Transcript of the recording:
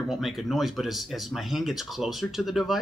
It won't make a noise, but as my hand gets closer to the device,